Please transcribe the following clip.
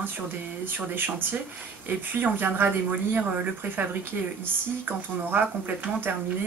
Sur des chantiers. Et puis on viendra démolir le préfabriqué ici quand on aura complètement terminé.